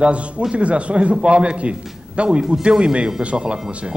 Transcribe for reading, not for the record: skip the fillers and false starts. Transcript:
Das utilizações do Palm aqui. Dá o teu e-mail, o pessoal falar com você.